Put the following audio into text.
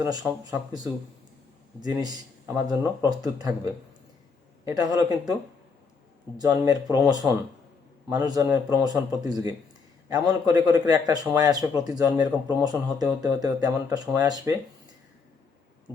জন্য সব কিছু জিনিস আমার জন্য প্রস্তুত থাকবে। এটা হলো কিন্তু জন্মের প্রমোশন, মানুষ জন্মের প্রমোশন প্রতিযুগে। এমন করে করে করে একটা সময় আসবে, প্রতি জন্মে এরকম প্রমোশন হতে হতে হতে হতে এমন একটা সময় আসবে।